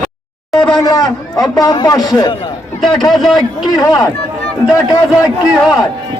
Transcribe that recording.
বাংলা বাম পাশে। দেখা যাক কি হয়, দেখা যাক কি হয়।